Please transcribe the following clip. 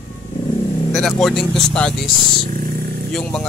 Then according to studies, yung mga